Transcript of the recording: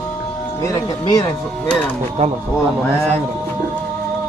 Miren, miren, miren. Soltalo, soltalo, no hay sangre.